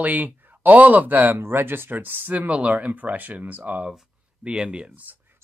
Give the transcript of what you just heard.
All of them registered similar impressions of the Indians.